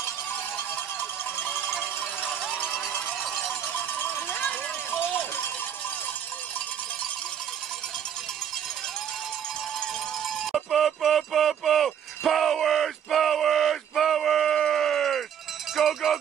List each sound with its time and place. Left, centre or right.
4.0 s cowbell: left
10.4 s a sound: centre
15.7 s music: centre